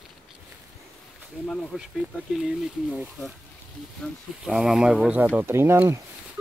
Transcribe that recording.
Werden wir nachher später genehmigen nachher. Schauen wir mal, was er da drinnen.